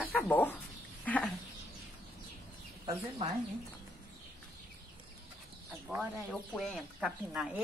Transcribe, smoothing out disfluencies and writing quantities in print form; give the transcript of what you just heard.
Acabou. Fazer mais, né? Agora é o coentro, capinar.